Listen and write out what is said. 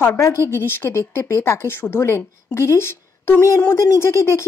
সর্বাগ্রে গিরিশকে দেখতে পেয়ে তাকে শুধোলেন, গিরিশ, তুমি এর মধ্যে নিজেকে দেখি।